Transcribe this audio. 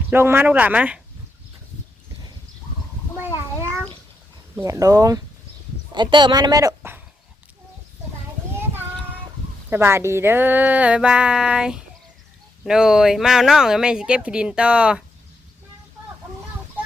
ลงมาลูกหลานมา บ่อยากลง บ่อยากลง ไอเตอร์มานะแม่ลูก สบายดีเด้อ บ๊ายบาย โดย มาเอาน้อง แม่สิเก็บขี้ดินต่อ